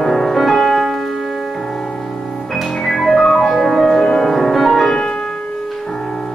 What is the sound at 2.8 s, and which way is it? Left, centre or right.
Music, centre.